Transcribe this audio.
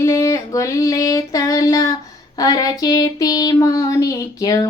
గొల్లెతల అరచేతి మాణిక్యం.